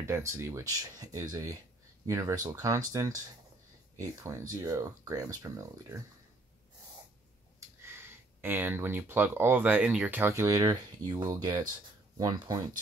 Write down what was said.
Density, which is a universal constant, 8.0 grams per milliliter. And when you plug all of that into your calculator, you will get 1.2.